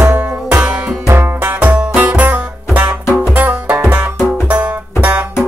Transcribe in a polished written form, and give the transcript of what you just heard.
(no speech)